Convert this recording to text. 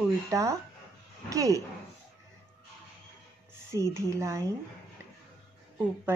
उल्टा के, सीधी लाइन ऊपर।